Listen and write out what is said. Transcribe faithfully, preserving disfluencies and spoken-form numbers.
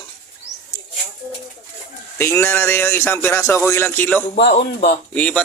Tingnan natin yung isang piraso kung ilang kilo. Tubaon ba? Ipat.